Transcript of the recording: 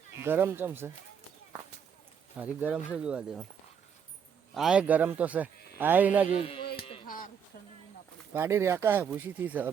ગરમ ચમ છે? હારી ગરમ છે, જોવા દેવાનું. આ એ ગરમ તો છે, આ એના જે પાડી રેકા હે, ભૂસી થી છે.